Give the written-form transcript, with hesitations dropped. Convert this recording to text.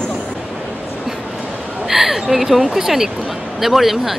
여기 좋은 쿠션이 있구만. 내 머리 냄새.